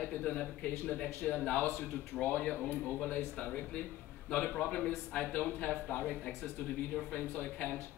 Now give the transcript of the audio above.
I did an application that actually allows you to draw your own overlays directly. Now the problem is I don't have direct access to the video frame, so I can't